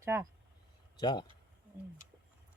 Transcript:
ચા. ચા.